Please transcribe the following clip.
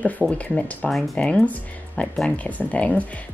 Before we commit to buying things like blankets and things.